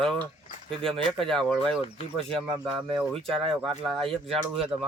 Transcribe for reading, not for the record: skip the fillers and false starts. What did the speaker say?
બરાબર? તેથી અમે એક જ આ વડ વાવ્યો. તે પછી અમે એવો વિચાર આવ્યો કે આટલા આ એક ઝાડવું છે તો.